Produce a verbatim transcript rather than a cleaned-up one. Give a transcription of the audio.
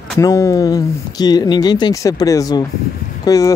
Não, que ninguém tem que ser preso. Coisas.